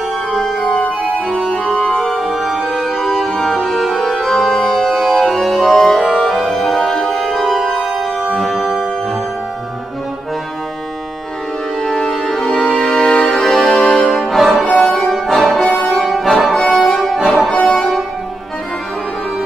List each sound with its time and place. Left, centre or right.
0.3 s organ: centre
6.0 s music: centre
11.8 s music: centre
13.4 s music: centre
14.7 s music: left
15.1 s music: centre
15.8 s brass instrument: centre
16.1 s music: centre
16.6 s accordion: centre
17.0 s music: centre